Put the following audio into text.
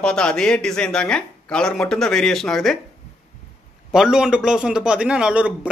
பார்த்தா அதே டிசைன் தாங்க, கலர் மட்டும்தான் வேரியேஷன் ஆகுது. பல்லு அண்டு ப்ளவுஸ் வந்து பார்த்தீங்கன்னா நல்ல ஒரு